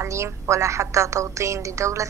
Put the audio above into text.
ولا حتى توطين لدولة.